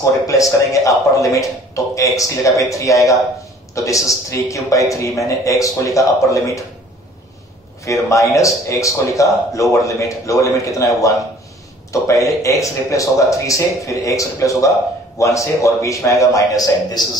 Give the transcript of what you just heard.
को रिप्लेस करेंगे upper limit, तो x की जगह पे 3 आएगा, तो this is 3 cube by 3। मैंने x को लिखा अपर लिमिट, फिर माइनस x को लिखा lower limit, lower limit कितना है 1, तो पहले x replace होगा 3 से, फिर x replace होगा 1 से, और बीच में आएगा minus sign. This is